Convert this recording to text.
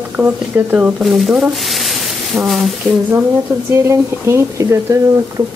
Приготовила помидоры, кинза у меня тут зелень, и приготовила.